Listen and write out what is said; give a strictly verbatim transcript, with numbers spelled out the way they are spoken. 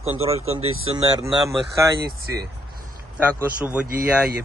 Контроль кондиціонер на механіці. Також у водія є.